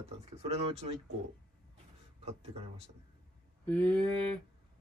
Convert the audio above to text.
ったんですけど、それのうちの1個買ってかれましたね。へえ。